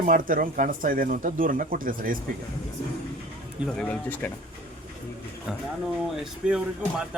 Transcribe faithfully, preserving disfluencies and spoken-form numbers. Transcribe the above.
ಮಾಡ್ತಾ ಇರೋಂಗೆ ಕಾಣಿಸ್ತಾ ಇದೆ ಅನ್ನುವಂಥ ದೂರನ್ನ ಕೊಟ್ಟಿದೆ ಸರ್ ಎಸ್ ಪಿಗೆ. ಇವಾಗ ಇವಾಗ ಜಸ್ಟ್ ಅಣ್ಣ. ನಾನು ಎಸ್ ಪಿ ಅವರಿಗೂ ಮಾತಾಡಿ.